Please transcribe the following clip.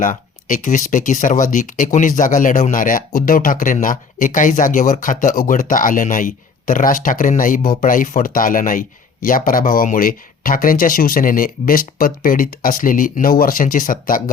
21पैकी सर्वाधिक 19 जागा लढवणाऱ्या उद्धव ठाकरेंना एकाही जागेवर खातं उघडता आलं नाही, तर राज ठाकरेंनाही भोपळाही फोडता आला नाही. या पराभवामुळे ठाकरेंच्या शिवसेनेने बेस्ट पतपेढीत असलेली 9 वर्षांची सत्ता.